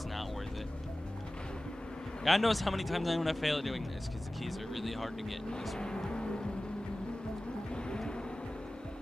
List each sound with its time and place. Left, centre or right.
2.2 s speech: centre
6.0 s music: left